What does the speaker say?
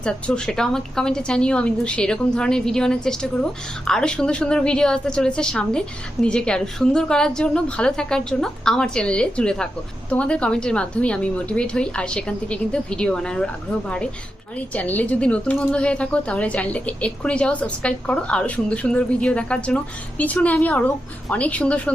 চাচ্ছ সেটাও আমাকে কমেন্টে জানিও, আমি কিন্তু সেরকম ধরনের ভিডিও আনার চেষ্টা করবো। আরও সুন্দর সুন্দর ভিডিও আসতে চলেছে সামনে। নিজেকে আরও সুন্দর করার জন্য, ভালো থাকার জন্য আমার চ্যানেলে জুড়ে থাকো। তোমাদের কমেন্টের মাধ্যমে আমি মোটিভেট হই, আর সেখান থেকে কিন্তু ভিডিও বানানোর আগ্রহ বাড়ে। আর এই চ্যানেলে যদি নতুন বন্ধু হয়ে থাকো তাহলে চ্যানেলটাকে এক্ষুনি যাও, সাবস্ক্রাইব করো আরও সুন্দর সুন্দর ভিডিও দেখার জন্য। পিছনে আমি আরও অনেক সুন্দর সুন্দর।